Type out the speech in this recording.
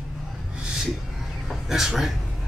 Shit, that's right.